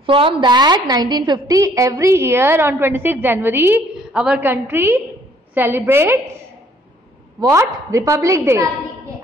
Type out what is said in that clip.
From that 1950, every year on 26 January, our country celebrates what? Republic Day. Republic Day.